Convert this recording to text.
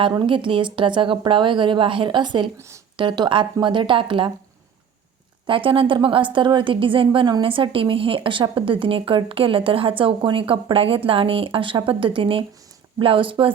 मारून घेतली. एक्स्ट्राचा कपडा वगैरे बाहेर असेल तर तो आतमध्ये टाकला. त्याच्यानंतर मग अस्तरवरती डिझाईन बनवण्यासाठी मी हे अशा पद्धतीने कट केलं. तर हा चौकोनी कपडा घेतला आणि अशा पद्धतीने ब्लाऊज.